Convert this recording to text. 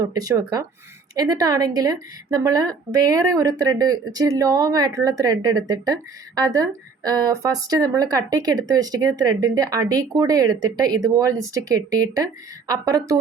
ഒട്ടിച്ച് വെക്കുക. എന്നിട്ടാണെങ്കിൽ നമ്മൾ വേറെ ഒരു ത്രെഡ്, ഇച്ചിരി ലോങ് ആയിട്ടുള്ള ത്രെഡ് എടുത്തിട്ട് അത് ഫസ്റ്റ് നമ്മൾ കട്ടിക്ക് എടുത്ത് വെച്ചിരിക്കുന്ന ത്രെഡിന്റെ അടിയിൽ കൂടെ എടുത്തിട്ട് ഇതുപോലെ ജസ്റ്റ് കെട്ടിയിട്ട് അപ്പുറത്തു.